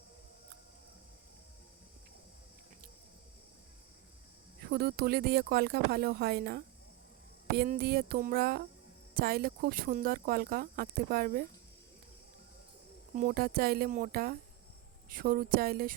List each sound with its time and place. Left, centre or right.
4.6 s speech: right
13.1 s speech: right